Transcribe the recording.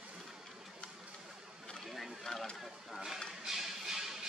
យើងអញថាឡើងខុសថា។